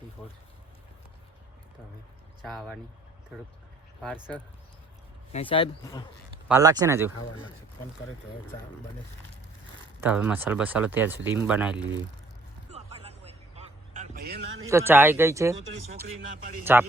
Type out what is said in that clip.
તો હવે ચા આવવાની થોડુંક વાર છે. હે સાહેબ, વાર લાગશે ને હજુ? ખાવા લાગશે, ફોન કરે તો ચા બને. તો હવે મસાલો બસાલો ત્યાર સુધી બનાવી લઈએ. તો ચા આવી ગઈ છે, ચા.